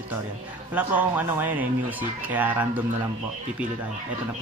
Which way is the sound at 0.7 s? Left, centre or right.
Centre.